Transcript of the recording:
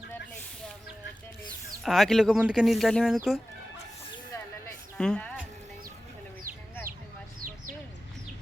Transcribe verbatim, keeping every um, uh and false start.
ఆకిలకు ముందుకే నీళ్ళు చల్లేందుకు? నిన్న ఇంటి ముందర పెట్టినాక అట్లే మర్చిపోతే.